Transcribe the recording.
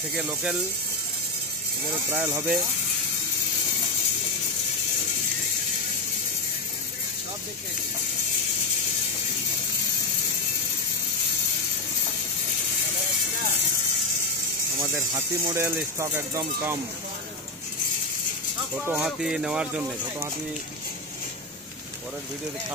থেকে লোকাল, এদেরও ট্রায়াল হবে। আমাদের হাতি মডেল স্টক একদম কম, ছোট হাতি নেওয়ার জন্য, ছোট হাতি পরের ভিডিও।